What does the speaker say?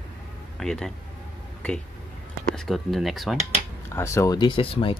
Are you done? Okay, let's go to the next one. So this is my